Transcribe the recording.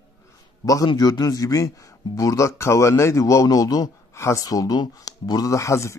Bakın gördüğünüz gibi burada kavel neydi? Vav ne oldu? Hazf oldu. Burada da hazf.